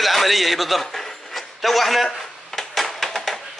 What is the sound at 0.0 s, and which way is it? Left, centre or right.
Speech, centre.